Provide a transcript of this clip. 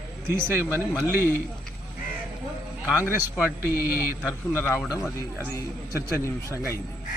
తీసేయమని మళ్ళీ కాంగ్రెస్ పార్టీ తరఫున రావడం అది చర్చనీయాంశంగా అయింది.